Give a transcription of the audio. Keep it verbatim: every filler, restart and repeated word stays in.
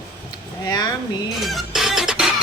Yummy.